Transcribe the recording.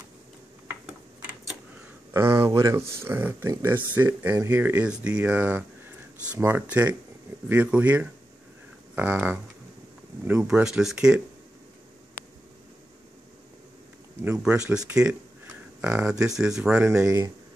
What else? I think that's it. And here is the Smartech vehicle here. New brushless kit. New brushless kit. This is running a